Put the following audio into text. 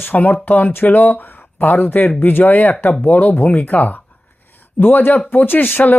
সমর্থন ছিল ভারতের বিজয়ে একটা বড় ভূমিকা। 2025 সালে।